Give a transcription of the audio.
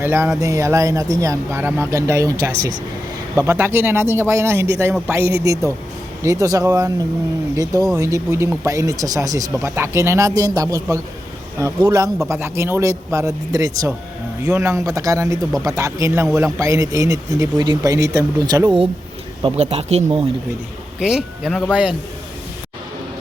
Kailangan natin i-align natin yan para maganda yung chassis. Papatakin na natin, kabayan, na hindi tayo magpainit dito. Dito sa kawan, dito hindi pwede magpainit sa chassis. Papatakin na natin, tapos pag kulang, papatakin ulit para diretso. Yun lang patakaran dito, papatakin lang, walang painit-init. Hindi pwedeng painitan mo dun sa loob. Pagpatakin mo, hindi pwede. Okay? Ganun, kabayan.